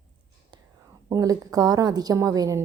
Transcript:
உங்களுக்கு காரம் அதிகமாக வேணும்னா.